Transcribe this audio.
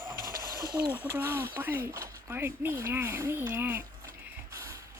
โอ้โหพวกเราไป ไป นี่แน่ นี่แน่